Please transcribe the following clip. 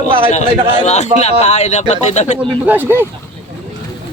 Bakit pala nakain ng baka? Nakain na pati damit. Sige.